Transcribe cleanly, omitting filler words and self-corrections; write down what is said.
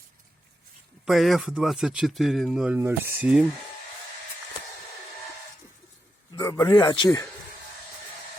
ПФ 24007. Добрячий.